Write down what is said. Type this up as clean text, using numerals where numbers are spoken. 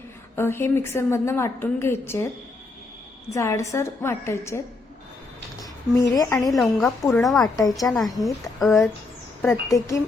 हे मिक्सरमधनं वाटून घ्यायचे, जाडसर वाटायचे. मिरे आणि लवंगा पूर्ण वाटायच्या नाहीत, प्रत्येकी.